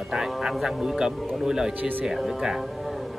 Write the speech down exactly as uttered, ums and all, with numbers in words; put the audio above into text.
Tại An Giang Núi Cấm có đôi lời chia sẻ với cả.